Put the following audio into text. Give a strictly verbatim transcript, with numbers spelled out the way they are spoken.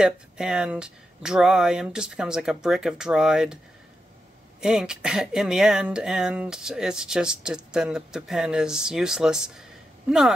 And dry, and just becomes like a brick of dried ink in the end, and it's just, then the, the pen is useless. Not.